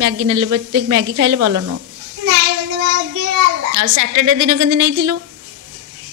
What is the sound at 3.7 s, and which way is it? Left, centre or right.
A woman's voice, right.